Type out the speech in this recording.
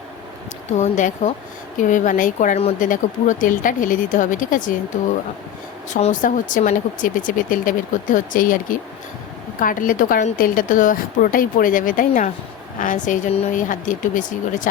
তো দেখো কীভাবে বানাই। কড়ার মধ্যে দেখো পুরো তেলটা ঢেলে দিতে হবে, ঠিক আছে? তো সমস্যা হচ্ছে, মানে খুব চেপে চেপে তেলটা বের করতে হচ্ছে এই আর কি। কাটলে তো কারণ তেলটা তো পুরোটাই পড়ে যাবে, তাই না? আর সেই জন্য এই হাত দিয়ে একটু বেশি করে।